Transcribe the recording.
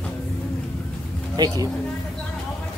Thank you.